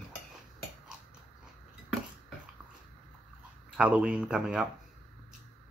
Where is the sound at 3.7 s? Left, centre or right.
Centre.